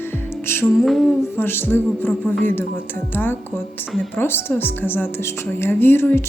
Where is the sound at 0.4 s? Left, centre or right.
Left.